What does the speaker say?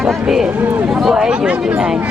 ก๊อปปี้บัวอยู่ที่ไหน